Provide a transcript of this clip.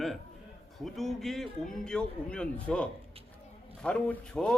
부득이 옮겨오면서 바로 저.